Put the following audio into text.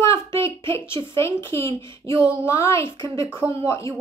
Have big picture thinking, your life can become what you